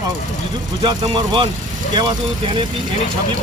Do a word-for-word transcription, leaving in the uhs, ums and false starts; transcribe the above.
Gujarat number one કહેવાતું હતું, તેનેથી એની છબી.